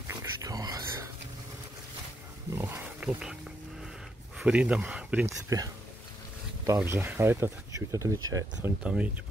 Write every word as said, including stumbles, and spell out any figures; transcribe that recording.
Тут что у нас? Ну, тут Freedom, в принципе, также. А этот чуть отличается. Он там, видите,